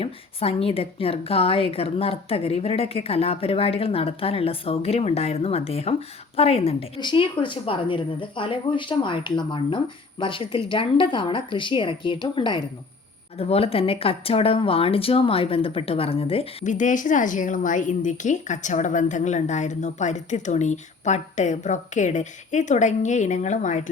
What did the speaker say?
സംഗീതജ്ഞർ, ഗായകർ, നർത്തകർ ഇവരുടെയൊക്കെ കലാപരിപാടികൾ നടത്താനുള്ള സൗകര്യമുണ്ടായിരുന്നു അദ്ദേഹം പറയുന്നുണ്ട്. കൃഷിയെക്കുറിച്ച് പറഞ്ഞിരുന്നത് ഫലഭൂയിഷ്ടമായിട്ടുള്ള മണ്ണും വർഷത്തിൽ 2 തവണ കൃഷി ഇറക്കിയിട്ടും ഉണ്ടായിരുന്നു. അതുപോലെ തന്നെ കച്ചവടവും വാണിജ്യവുമായി ബന്ധപ്പെട്ട് പറഞ്ഞത് വിദേശ രാജ്യങ്ങളുമായി ഇന്ത്യക്ക് കച്ചവട ബന്ധങ്ങളുണ്ടായിരുന്നു. പരുത്തി തുണി, പട്ട്, ബ്രൊക്കേഡ് ഈ തുടങ്ങിയ ഇനങ്ങളുമായിട്ടുള്ള.